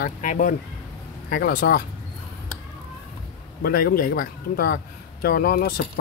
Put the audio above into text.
Hai bên hai cái lò xo. Bên đây cũng vậy các bạn, chúng ta cho nó sụp.